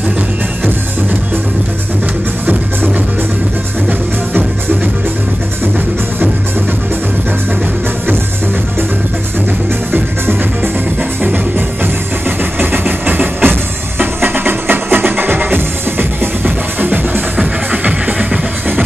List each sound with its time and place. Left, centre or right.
12.5 s music: right
17.4 s music: right